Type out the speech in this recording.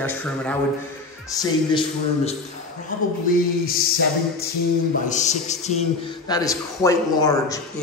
Guest room, and I would say this room is probably 17 by 16. That is quite large.